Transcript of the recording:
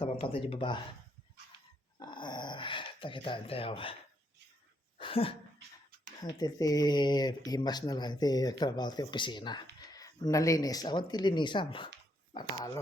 Ta mapan tayo baba. Ta kitaan tayo. Ti imas na lang ti trabaho ti opisina. Nalinis, awan ti linisam. Panalo.